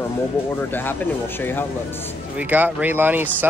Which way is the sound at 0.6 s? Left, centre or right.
Centre.